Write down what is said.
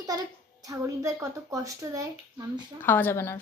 তারা ছাগলদের কত কষ্ট দেয় মানুষরা। খাওয়া যাবে না।